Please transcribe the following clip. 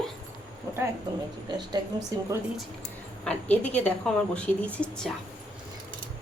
ওটা একদম এই গ্যাসটা একদম সিম করে দিয়েছি। আর এদিকে দেখো আমার বসিয়ে দিয়েছি চা।